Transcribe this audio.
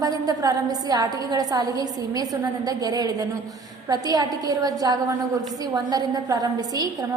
ಪ್ರಾರಂಭಿಸಿ ಆಟಿಕೆಗಳ ಸಾಲಿಗೆ ಸೀಮೆ ಸುಣ್ಣದಿಂದ ಗೆರೆ ಎಳೆದನು. ಪ್ರತಿ ಆಟಿಕೆ ಇರುವ ಜಾಗವನ್ನು ಗುರುತಿಸಿ ಒಂದರಿಂದ ಪ್ರಾರಂಭಿಸಿ ಕ್ರಮ.